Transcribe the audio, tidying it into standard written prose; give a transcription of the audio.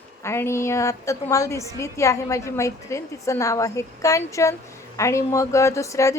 आणि आत्ता तुम्हाला दिसली ती आहे माझी मैत्रीण, तिचं नाव आहे कांचन. आणि मग दुसऱ्या.